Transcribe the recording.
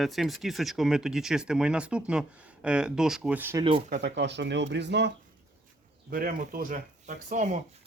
Цим скісочком ми тоді чистимо і наступну дошку. Ось шильовка така, що не обрізна. Беремо теж так само.